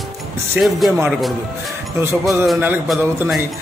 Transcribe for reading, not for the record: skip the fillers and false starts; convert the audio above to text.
Safe game ఆడకూడదు. నువ్వు suppose నెలకి 10 అవుతున్నాయి.